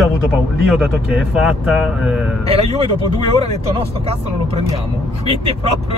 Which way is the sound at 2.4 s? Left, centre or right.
Centre.